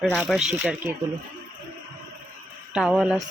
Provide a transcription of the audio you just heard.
Rubber sheet আর কি এগুলো। Towel আছে।